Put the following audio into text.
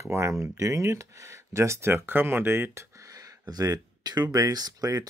Why I'm doing it? Just to accommodate the two base plate.